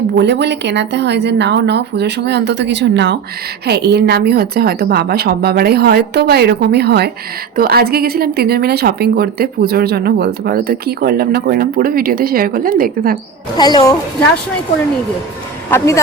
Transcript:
বলে বলে কেনাতে হয় যে নাও নাও, পুজোর সময় অন্তত কিছু নাও। হ্যাঁ, এর নামই হচ্ছে হয়তো বাবা, সব বাবারাই হয়তো বা এরকমই হয়। তো আজকে গেছিলাম তিনজন মিলে শপিং করতে পুজোর জন্য বলতে পারো। তো কি করলাম না করলাম পুরো ভিডিওতে শেয়ার করলাম, দেখতে থাকো। হ্যালো, যাওয়ার সময় করে নিয়ে গিয়ে। আপনি।